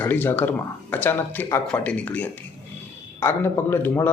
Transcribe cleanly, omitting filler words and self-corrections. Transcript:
ઝાડી ઝાકરમાં અચાનકથી આગ ફાટી નીકળી હતી. આગને પગલે ધુમાડા.